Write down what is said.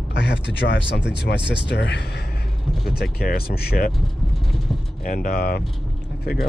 I have to drive something to my sister. I have to take care of some shit. And I figure